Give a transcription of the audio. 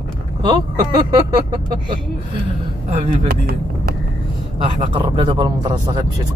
ها حبيبه ديالي، احنا قربنا دابا المدرسة، غتمشي.